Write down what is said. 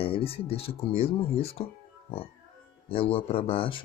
Hélice, deixa com o mesmo risco, ó. Meia lua para baixo.